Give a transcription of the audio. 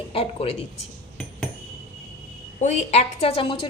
Add করে দিচ্ছি। ওই 1 চা চামচের।